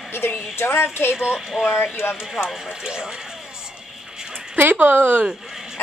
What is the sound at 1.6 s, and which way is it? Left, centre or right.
Speech, right.